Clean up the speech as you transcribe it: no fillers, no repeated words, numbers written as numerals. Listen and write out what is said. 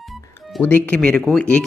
वो देख के मेरे को एक।